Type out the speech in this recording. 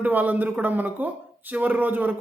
వాళ్ళందరూ కూడా మనకు చివరి రోజు వరకు.